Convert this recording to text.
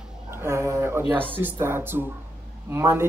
Or their sister to manage.